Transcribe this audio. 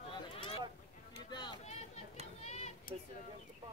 Get down.